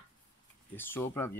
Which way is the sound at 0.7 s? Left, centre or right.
Centre.